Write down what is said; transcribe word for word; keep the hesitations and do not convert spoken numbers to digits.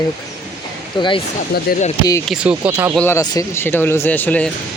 তো গাইস, আপনাদের আর কি কিছু কথা বলার আছে, সেটা হলো যে আসলে।